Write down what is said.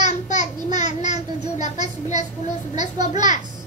4, 5, 6, 7, 8, 9, 10, 11, 12.